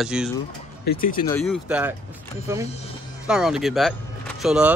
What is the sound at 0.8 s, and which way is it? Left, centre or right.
Speech, left.